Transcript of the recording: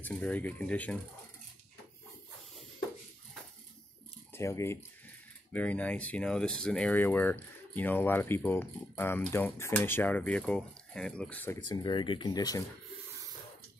It's in very good condition. Tailgate, very nice. You know, this is an area where, you know, a lot of people don't finish out a vehicle, and it looks like it's in very good condition.